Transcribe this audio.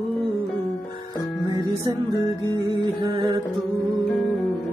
मेरी जिंदगी है तू।